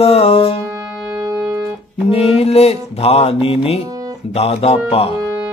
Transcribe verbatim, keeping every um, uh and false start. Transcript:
नीले धा नी नी धा धा पा।